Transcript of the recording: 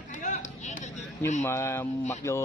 Nhưng mà mặc dù.